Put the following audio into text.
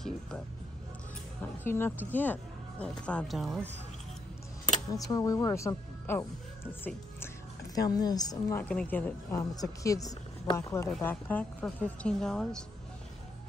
Cute, but not cute enough to get at $5. That's where we were. Oh, let's see. I found this. I'm not going to get it. It's a kid's black leather backpack for $15.